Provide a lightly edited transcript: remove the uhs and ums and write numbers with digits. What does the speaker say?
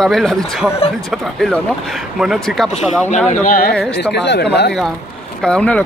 Travelo, ha dicho Travelo, ¿no? Bueno, chica, pues cada una lo que es. Toma, Es que es la verdad. toma, amiga. Cada una lo